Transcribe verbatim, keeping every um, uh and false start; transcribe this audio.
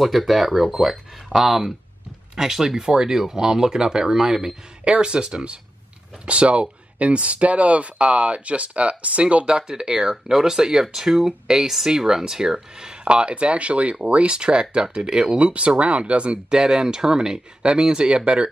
Look at that real quick. Um, actually, before I do, while I'm looking up, it reminded me. Air systems. So instead of uh, just a single ducted air, notice that you have two A C runs here. Uh, it's actually racetrack ducted. It loops around. It doesn't dead end terminate. That means that you have better